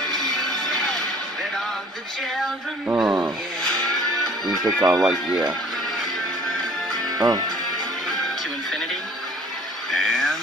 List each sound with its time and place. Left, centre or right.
2.9 s speech: right
4.2 s music: centre
4.9 s speech: centre
7.2 s speech: right
9.8 s speech: centre